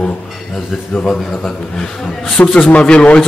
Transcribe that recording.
Zdecydowanych ataków z mojej strony. Sukces ma wielu ojców.